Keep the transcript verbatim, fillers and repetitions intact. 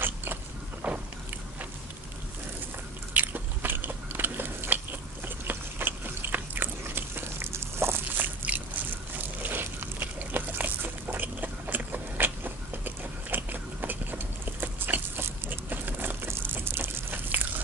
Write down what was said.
(no speech)